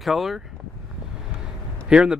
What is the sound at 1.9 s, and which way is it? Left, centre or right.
Speech, centre.